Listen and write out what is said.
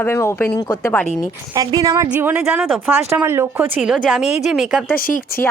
আমি ওপেনিং করতে পারিনি। একদিন আমার জীবনে জানো তো ফার্স্ট আমার লক্ষ্য ছিল যে আমি এই যে মেকআপটা শিখছি।